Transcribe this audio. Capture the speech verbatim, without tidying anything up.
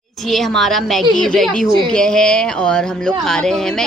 ये हमारा Maggi ready हो गया है और हम लोग खा रहे हैं। मैं।